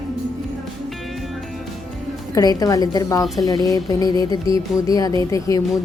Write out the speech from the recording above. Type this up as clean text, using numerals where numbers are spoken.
ఇక్కడైతే వాళ్ళిద్దరు బాక్సులు రెడీ అయిపోయినాయి. ఇదైతే దీపుది, అదైతే హేము.